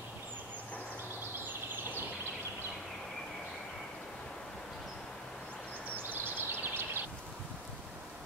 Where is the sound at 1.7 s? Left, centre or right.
Right.